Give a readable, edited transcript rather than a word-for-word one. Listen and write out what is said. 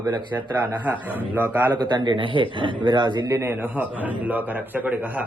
క్షేత్రాన లోకాలకు తండ్రినై విరాజిల్లి నేను లోకరక్షకుడిగా.